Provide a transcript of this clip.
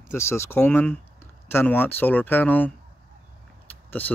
This is Coleman 10 watt solar panel. This